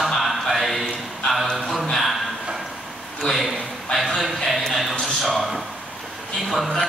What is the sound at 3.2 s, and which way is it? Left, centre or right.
A man's voice, centre.